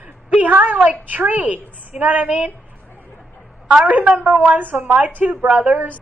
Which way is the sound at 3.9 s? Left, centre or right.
Right.